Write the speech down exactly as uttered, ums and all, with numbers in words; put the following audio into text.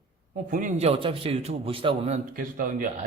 뭐 본인 이제 어차피 제 유튜브 보시다 보면 계속 다 이제.